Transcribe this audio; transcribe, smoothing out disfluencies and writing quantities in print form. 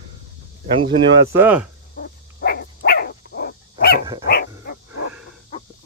양순이 왔어?